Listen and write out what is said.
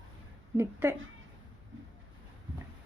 निघतंय.